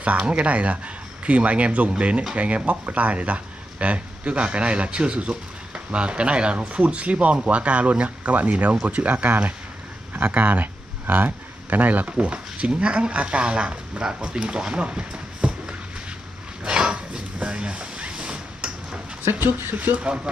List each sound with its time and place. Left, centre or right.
0.3 s speech: right
16.6 s dog: right
17.4 s a sound: right